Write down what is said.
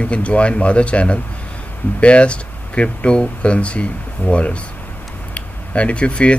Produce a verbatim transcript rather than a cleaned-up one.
You can join my other channel, Best Cryptocurrency Wallets. And if you face